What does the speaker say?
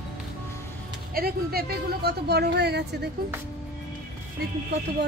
এ দেখুন পেঁপেগুলো কত বড় হয়ে গেছে, দেখুন দেখুন কত বড়।